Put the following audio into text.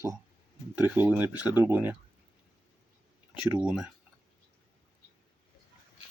3 хвилини після дроблення червоне.